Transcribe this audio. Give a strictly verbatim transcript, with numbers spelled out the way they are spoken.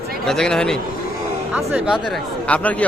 বেচা কিনা হয়নি? আছে, বাদে রাখছি। আপনার কি?